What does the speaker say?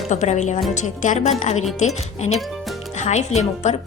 ભભરાવી લેવાનું છે. ત્યારબાદ આવી રીતે એને હાઈ ફ્લેમ ઉપર.